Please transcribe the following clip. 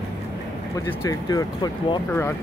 We'll just do a quick walk around.